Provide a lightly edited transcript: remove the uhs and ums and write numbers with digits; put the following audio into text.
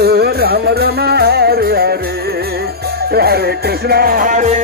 Ram Ram Hare Hare, Hare Krishna Hare.